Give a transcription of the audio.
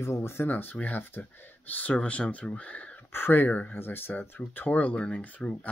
Evil within us. We have to serve Hashem through prayer, as I said, through Torah learning, through